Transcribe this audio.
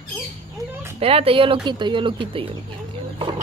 Espérate, yo lo quito, yo lo quito, yo lo quito.